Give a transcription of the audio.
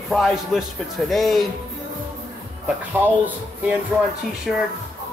Prize list for today: the Cowles hand-drawn t-shirt.